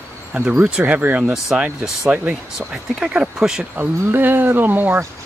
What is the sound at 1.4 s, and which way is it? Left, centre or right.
Speech, centre.